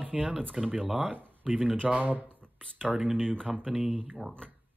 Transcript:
Hand, it's going to be a lot. Leaving a job, starting a new company or